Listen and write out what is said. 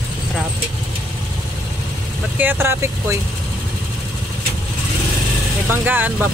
Traffic. Ba't kaya traffic, poy? May banggaan ba?